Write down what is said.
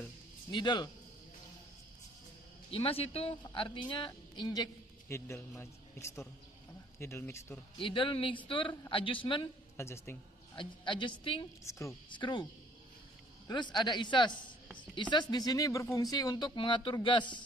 Needle. IMAS itu artinya inject Idle mixture. Idle mixture. Idle mixture adjustment. Adjusting. Adjusting screw. Screw. Terus ada ISAS. ISAS di sini berfungsi untuk mengatur gas.